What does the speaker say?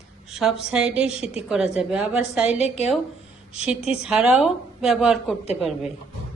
সব সাইডেই সিঁথি করা যাবে। আবার চাইলে কেউ সিঁথি ছাড়াও ব্যবহার করতে পারবে।